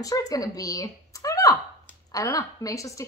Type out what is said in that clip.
I'm sure it's gonna be, I don't know. I'm anxious to